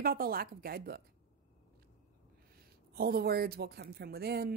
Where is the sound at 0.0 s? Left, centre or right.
Right.